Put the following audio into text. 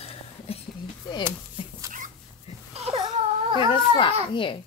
Here, let's swap. Here.